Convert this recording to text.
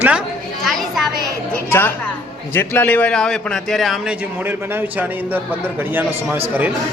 કેટલા? 40 આવે, જેટલા લેવા. જેટલા લેવાયેલા આવે, પણ અત્યારે આમને જે મોડેલ બનાવ્યું છે આની અંદર 15 ઘડિયાનો સમાવેશ કરેલ.